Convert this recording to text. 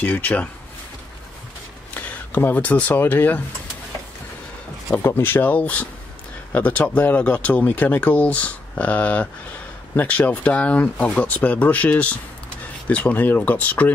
Future. Come over to the side here. I've got my shelves. At the top there I've got all my chemicals. Next shelf down I've got spare brushes. This one here I've got scrim.